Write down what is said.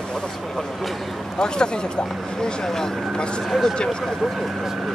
あ、来た、戦車来た。戦車はまっすぐここ行っちゃいますか。